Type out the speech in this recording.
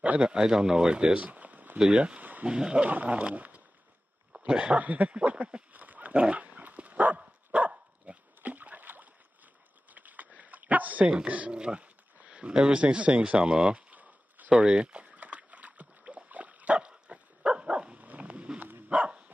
I don't know where it is. Do you? It sinks. Everything sinks, Amo. Sorry.